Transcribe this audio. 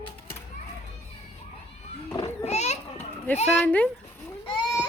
Efendim?